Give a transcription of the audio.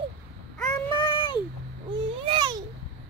Amai. Nee.